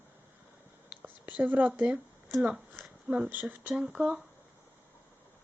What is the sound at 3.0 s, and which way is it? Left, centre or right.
Speech, centre.